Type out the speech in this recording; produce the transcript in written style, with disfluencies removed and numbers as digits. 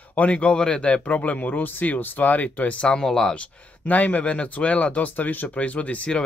Oni govore da je problem u Rusiji, u stvari to je samo laž. Naime, Venecuela dosta više proizvodi sirove